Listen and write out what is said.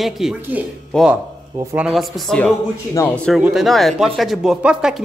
Aqui. Por quê? Ó, vou falar um negócio pra você, ó. Meu Gucci. Não, o seu Guto aí não é, pode ficar de boa. Pode ficar aqui.